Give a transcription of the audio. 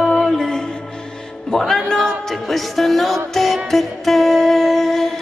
Buonanotte, questa notte è per te.